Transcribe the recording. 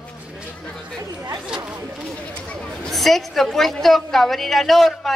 Sexto puesto, Cabrera Norma.